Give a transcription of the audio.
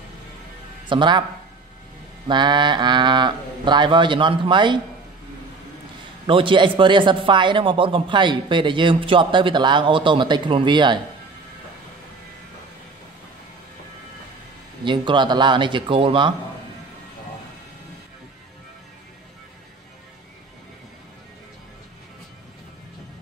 សម្រាប់ណាអា driver ជំនាន់ថ្មីដូចជា Xperia Z5 ហ្នឹងបងប្អូនកុំភ័យពេលដែលយើងភ្ជាប់ទៅវាតម្លើង automatic ខ្លួនវាហើយយើងគ្រាន់តែឡើងនេះជាគោលមក។